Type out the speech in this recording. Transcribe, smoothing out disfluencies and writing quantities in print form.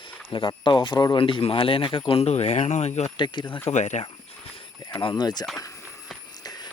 അല്ല, കട്ട off road വണ്ടി ഹിമാലയനൊക്കെ കൊണ്ട് വേണമെങ്കിൽ ഒറ്റയ്ക്കിരുന്നൊക്കെ വരാം, വേണമെന്ന് വെച്ചാൽ.